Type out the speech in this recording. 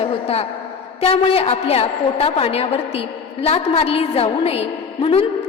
होता. त्यामुळे आपल्या पोटा पाण्यावरती लात मारली जाऊ नये म्हणून.